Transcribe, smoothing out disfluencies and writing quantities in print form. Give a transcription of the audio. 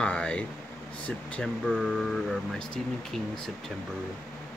My September, or my Stephen King September.